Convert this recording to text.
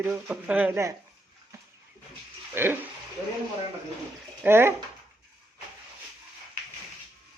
അല്ലേ? ഏ?